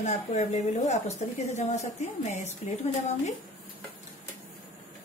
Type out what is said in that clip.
आपको अवेलेबल हो आप उस तरीके से जमा सकती हैं। मैं इस प्लेट में जमाऊंगी।